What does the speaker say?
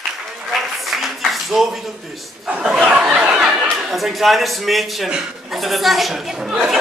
Mein Gott sieht dich so, wie du bist. Als ein kleines Mädchen unter der Dusche.